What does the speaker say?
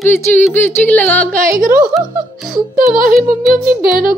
Lipstick लगा के आए करो। तो हमारी मम्मी अपनी बहनों।